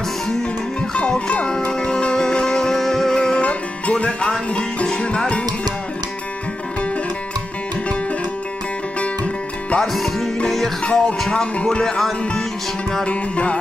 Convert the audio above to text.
سینه خاکم گل اندیشه نروید، بر سینه خاکم گل اندیشه نروید.